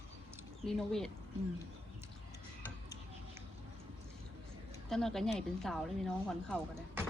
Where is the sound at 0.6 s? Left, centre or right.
Centre.